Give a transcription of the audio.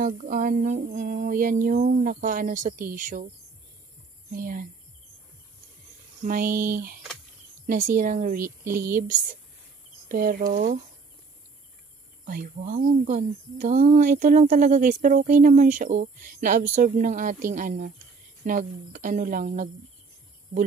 Nag ano, oh, yan yung nakaano sa tissue. Ayan. May nasirang leaves. Pero, ay wow, ang ganda. Ito lang talaga guys. Pero okay naman siya oh. Na-absorb ng ating ano. Nag, ano lang, nag.